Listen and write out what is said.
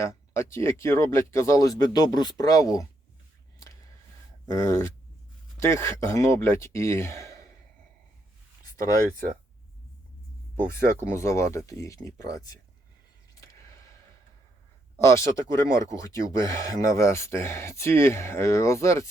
А ті, які роблять, казалось би, добру справу, тих гноблять і стараються по всякому завадити їхній праці. А ще таку ремарку хотів би навести. Ці озерці.